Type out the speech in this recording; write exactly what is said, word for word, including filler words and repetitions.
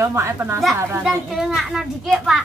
Mak penasaran. Dan dengakno dikit, Pak.